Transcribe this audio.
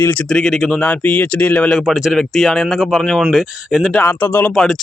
ചിത്രീകരിക്കുന്നു. ഞാൻ PhD ലെവലൊക്കെ പഠിച്ചൊരു വ്യക്തിയാണ് എന്നൊക്കെ പറഞ്ഞുകൊണ്ട്, എന്നിട്ട് അത്രത്തോളം പഠിച്ച.